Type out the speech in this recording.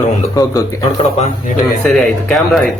Okay okay. ನೋಡ್ಕೊಳಪ್ಪ. ಸರಿ ಆಯ್ತು, camera ಆಯ್ತು.